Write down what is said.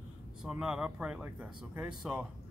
So I'm not upright like this, okay? So